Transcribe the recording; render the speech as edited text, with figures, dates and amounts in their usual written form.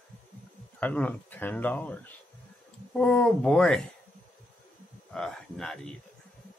I don't know, $10. Oh boy. Not even.